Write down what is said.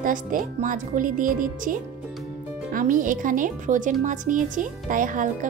আস্তে মাছগুলি দিয়ে দিচ্ছি। আমি এখানে ফ্রোজেন মাছ নিয়েছি, তাই হালকা।